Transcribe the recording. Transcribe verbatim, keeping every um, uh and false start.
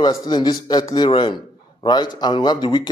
We are still in this earthly realm, right? And we have the wicked.